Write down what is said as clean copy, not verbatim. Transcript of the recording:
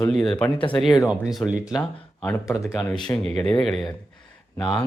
சொல்லி இதை பண்ணிட்டா சரியாயிடும் அப்படின்னு சொல்லிட்டுலாம் அனுப்புறதுக்கான விஷயம் இங்கே கிடையவே கிடையாது. நாங்கள்.